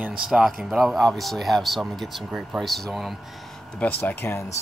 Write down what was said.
In stocking, but I'll obviously have some and get some great prices on them the best I can.